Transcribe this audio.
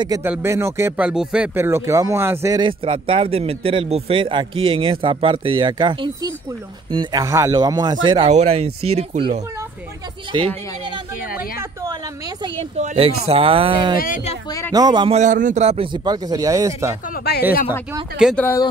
Que tal vez no quepa el buffet, pero lo que vamos a hacer es tratar de meter el buffet aquí en esta parte de acá. En círculo. Ajá, lo vamos a hacer ahora en círculo. Porque así la gente viene dándole vuelta a toda la mesa y en toda la Exacto. Desde afuera. No, vamos a dejar una entrada principal que sería esta. Como, vaya, digamos, aquí van a estar ¿Qué entrada de dos?